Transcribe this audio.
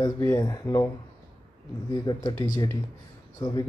As we know, we got the TJD. So we